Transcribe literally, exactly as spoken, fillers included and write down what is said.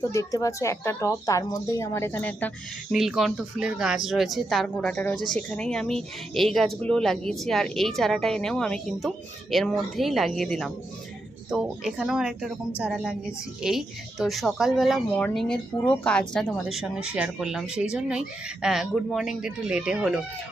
তো দেখতে পাচ্ছ একটা টব, তার মধ্যেই আমার এখানে একটা নীলকণ্ঠ ফুলের গাছ রয়েছে, তার গোড়াটা রয়েছে, সেখানেই আমি এই গাছগুলোও লাগিয়েছি। আর এই চারাটা এনেও আমি কিন্তু এর মধ্যেই লাগিয়ে দিলাম। তো এখানেও আরেকটা রকম চারা লাগিয়েছি। এই তো সকালবেলা মর্নিংয়ের পুরো কাজটা তোমাদের সঙ্গে শেয়ার করলাম, সেই জন্যই গুড মর্নিংটা একটু লেটে হলো।